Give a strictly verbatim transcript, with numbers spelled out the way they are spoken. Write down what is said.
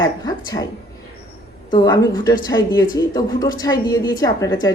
এক ভাগ ছাই। তো আমি ঘুঁটের ছাই দিয়েছি, তো ঘুঁটোর ছাই দিয়ে দিয়েছি, আপনারা চাইলে।